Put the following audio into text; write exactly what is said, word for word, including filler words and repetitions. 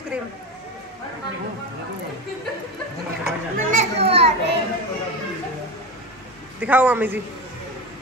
Cream. दिखाओ मामी जी।